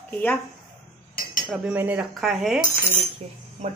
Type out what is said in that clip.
किया। और अभी मैंने रखा है, ये देखिए।